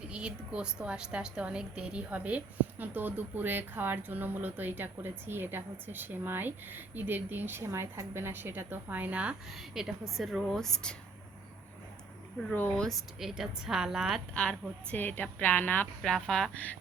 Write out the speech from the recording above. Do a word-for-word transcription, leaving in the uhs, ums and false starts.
ঈদ গোস্ত আসতে আসতে অনেক দেরি হবে, তো দুপুরে খাওয়ার জন্য মূলত এটা করেছি। এটা হচ্ছে সেমাই, ঈদের দিন সেমাই থাকবে না সেটা তো হয় না। এটা হচ্ছে রোস্ট রোস্ট এটা সালাদ, আর হচ্ছে এটা প্রাণা প্রাফা।